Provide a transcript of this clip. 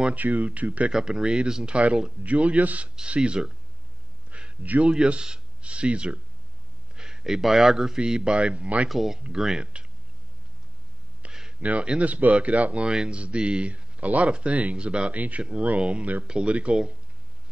Want you to pick up and read is entitled Julius Caesar. Julius Caesar, a biography by Michael Grant. Now, in this book, it outlines a lot of things about ancient Rome, their political